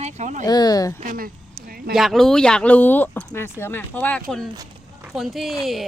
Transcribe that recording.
ให้เขาหน่อย เออ มามา อยากรู้อยากรู้ มาเสือมา เพราะว่าคนที่